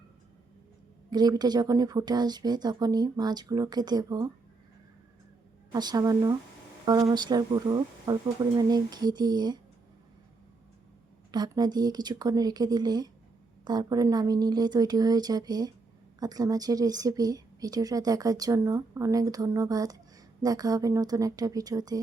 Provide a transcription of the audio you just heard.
গ্রেভিটা যখনই ফুটে আসবে তখনই মাছগুলোকে দেব। আর সামান্য গরম মশলার গুঁড়ো, অল্প পরিমাণে ঘি দিয়ে ঢাকনা দিয়ে কিছুক্ষণ রেখে দিলে তারপরে নামিয়ে নিলে তৈরি হয়ে যাবে কাতলা মাছের রেসিপি। ভিডিওটা দেখার জন্য অনেক ধন্যবাদ। দেখা হবে নতুন একটা ভিডিওতে।